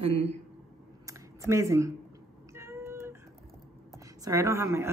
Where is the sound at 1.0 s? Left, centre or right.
Centre.